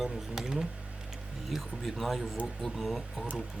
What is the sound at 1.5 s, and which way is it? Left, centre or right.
Speech, centre.